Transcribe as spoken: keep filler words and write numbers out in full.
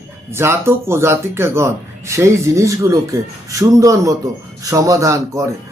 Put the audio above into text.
জাতক ও জাতিকাগণ সেই জিনিসগুলোকে সুন্দর মতো সমাধান করে।